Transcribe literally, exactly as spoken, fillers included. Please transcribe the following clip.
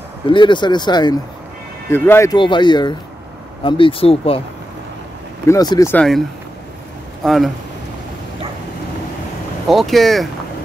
The lady said the sign is right over here and Big Super. You don't see the sign. And okay.